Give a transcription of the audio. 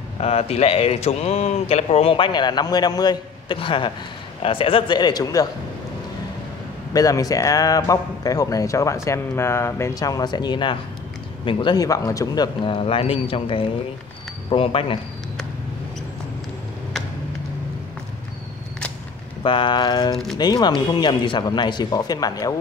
Tỷ lệ trúng cái promo pack này là 50-50, tức là sẽ rất dễ để trúng được. Bây giờ mình sẽ bóc cái hộp này cho các bạn xem bên trong nó sẽ như thế nào. Mình cũng rất hy vọng là trúng được Lightning trong cái promo pack này. Và nếu mà mình không nhầm thì sản phẩm này chỉ có phiên bản EU.